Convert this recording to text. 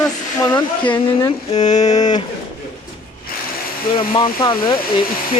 Sıkmanın kendinin böyle mantarlı ikiye.